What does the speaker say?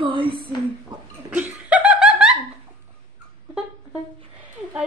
Spicy.